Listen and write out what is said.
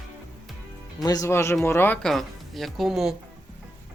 Ми зважимо рака, якому